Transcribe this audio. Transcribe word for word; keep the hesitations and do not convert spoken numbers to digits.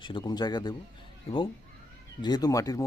সেরকম জায়গা দেবো। এবং যেহেতু মাটির।